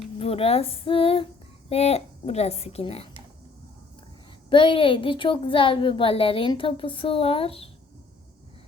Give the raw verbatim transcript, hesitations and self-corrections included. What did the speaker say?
Burası ve burası yine. Böyleydi. Çok güzel bir balerin tapusu var.